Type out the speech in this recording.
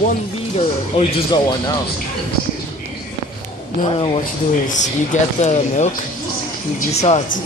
1 liter. Oh, you just got 1 now. No, what you do is you get the milk. You saw it.